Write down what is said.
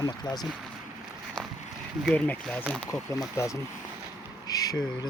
Lazım. Görmek lazım, koklamak lazım. Şöyle.